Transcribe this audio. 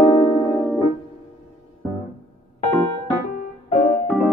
(no speech)